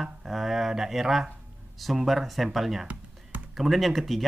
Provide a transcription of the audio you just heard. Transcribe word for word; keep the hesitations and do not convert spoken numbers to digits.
eh, daerah sumber sampelnya. Kemudian yang ketiga,